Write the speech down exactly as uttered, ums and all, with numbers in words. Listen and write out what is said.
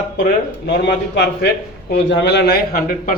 পরের নর্মাদি পারফেক্ট, কোনো ঝামেলা নাই, হান্ড্রেড।